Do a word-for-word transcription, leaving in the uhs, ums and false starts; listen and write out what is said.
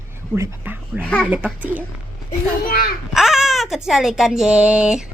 Où est papa? Oh là là, il est parti, hein. Ah, que ça les gagné.